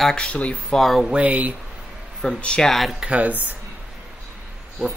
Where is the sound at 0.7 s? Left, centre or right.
Centre.